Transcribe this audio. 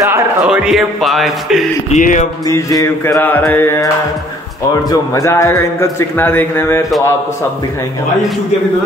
4 और ये 5, ये अपनी शेव करा रहे हैं और जो मजा आएगा इनका चिकना देखने में तो आपको सब दिखाएंगे। भाई।